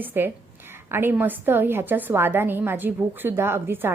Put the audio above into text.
दिसते आणि मस्त ह्याच्या स्वादाने माझी भूकसुद्धा अगदी.